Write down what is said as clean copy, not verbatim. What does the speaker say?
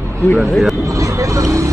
20.